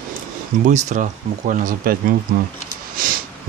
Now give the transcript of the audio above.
Быстро, буквально за 5 минут мы.